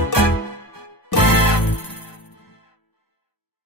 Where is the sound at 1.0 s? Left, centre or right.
Left.